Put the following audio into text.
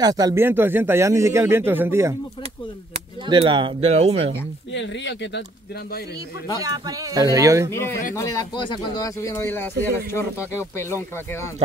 Hasta el viento se sienta, ya ni siquiera el viento se sentía. De la húmedo. Y el río que está tirando aire. Sí, porque ya parece. El río, Mire, no le da cosa cuando va subiendo ahí la subida los chorros, todo aquel pelón que va quedando.